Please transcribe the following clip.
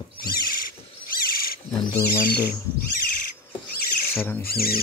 Mantul-mantul. Sarang isi.